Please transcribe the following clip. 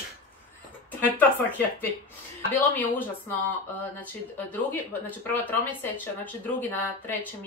To sam happy. Bilo mi je užasno, znači prvo tromjesečje, znači drugi na treći.